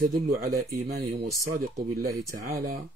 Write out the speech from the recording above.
تدل على إيمانهم الصادق بالله تعالى.